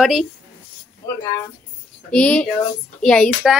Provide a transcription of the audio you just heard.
Hola. Y ahí está.